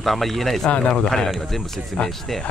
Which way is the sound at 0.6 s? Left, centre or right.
Left.